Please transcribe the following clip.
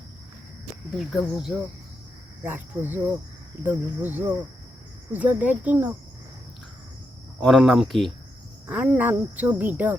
দুর্গা পুজো, রাস পুজো, দোল পুজো, পুজো বেগ্গিন। অনর নাম কি? আঁর নাম ছবি ধর।